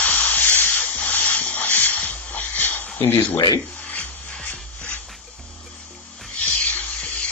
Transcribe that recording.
In this way.